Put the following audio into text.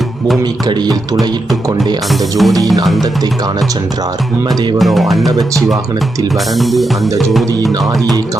பூமிக்கடியில் துளையிட்டு கொண்டே அந்த ஜோதியின் அந்தத்தை காணச் சென்றார். பிரம்மதேவரோ அன்னபட்சி வாகனத்தில் பறந்து அந்த ஜோதியின் ஆதியை